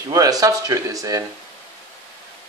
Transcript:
If you were to substitute this in,